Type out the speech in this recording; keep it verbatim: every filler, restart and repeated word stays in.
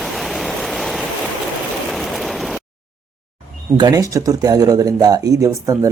ಗಣೇಶ್ ಚತುರ್ಥಿ ಆಗಿರೋದ್ರಿಂದ ಈ ದೇವಸ್ಥಾನದಲ್ಲಿ.